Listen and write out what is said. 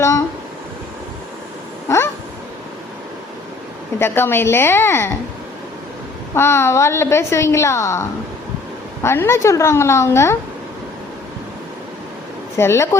ஆ, இதக்கா மயிலு. ஆ, வாலில் பேசுவீங்களா? என்ன சொல்கிறாங்களா அவங்க? செல்ல.